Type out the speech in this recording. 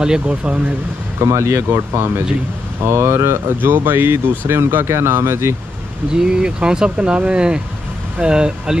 Kamalia goat farm है। Kamalia goat farm है जी। और जो भाई दूसरे उनका क्या नाम है जी? जी खान साहब का नाम है अली।